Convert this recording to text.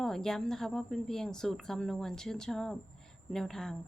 ย้ำนะคะว่าเป็นเพียงสูตรคำนวณชื่นชอบแนวทาง